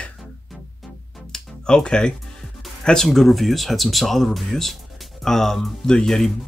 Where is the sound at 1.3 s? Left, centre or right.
Left.